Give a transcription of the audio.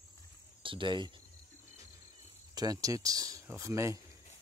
Today, 20th of May.